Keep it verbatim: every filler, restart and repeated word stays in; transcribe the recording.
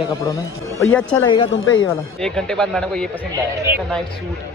कपड़ों में, और ये अच्छा लगेगा तुम पे ये वाला। एक घंटे बाद मैडम को ये पसंद आया नाइट सूट।